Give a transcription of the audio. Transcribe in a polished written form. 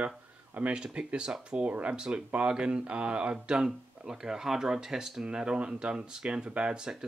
I managed to pick this up for an absolute bargain. I've done like a hard drive test and that on it and done scan for bad sectors.